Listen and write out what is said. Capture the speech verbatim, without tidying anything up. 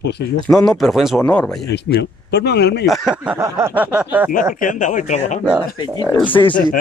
Puse yo. No, no, pero fue en su honor, vaya. Es mío. Pues no en el mío. No, porque andaba ahí trabajando. No. Sí, sí.